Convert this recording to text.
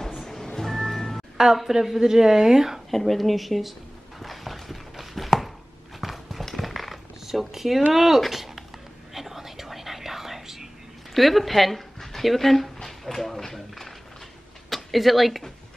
Outfit of the day. Head wear the new shoes. So cute. And only $29. Do we have a pen? Do you have a pen? I don't have a pen. Is it like